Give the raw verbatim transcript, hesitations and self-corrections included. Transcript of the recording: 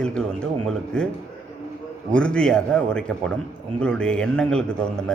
பதில்கள் வந்து உங்களுக்கு உறுதியாக உரைக்கப்படும். உங்களுடைய எண்ணங்களுக்கு தகுந்த மாதிரி.